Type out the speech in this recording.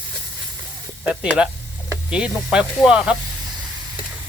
แต่ตี้ละ จี๊นลงไปคั่วครับ